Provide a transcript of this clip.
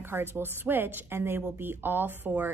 Cards will switch and they will be all 4